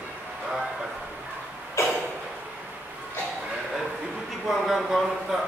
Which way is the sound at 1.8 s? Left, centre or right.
Left.